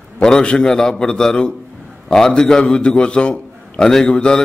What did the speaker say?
పరోక్షంగా లాభపడతారు. ఆర్థికాభివృద్ధి కోసం అనేక విధాలు.